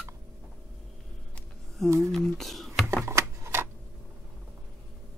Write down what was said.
And